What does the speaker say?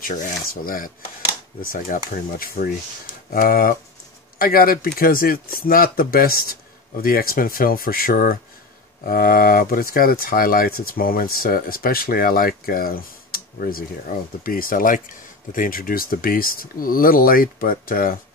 Your ass for that. This I got pretty much free. I got it because it's not the best of the X-Men film for sure. But it's got its highlights, its moments. Especially I like, where is he here? Oh, the Beast. I like that they introduced the Beast. A little late, but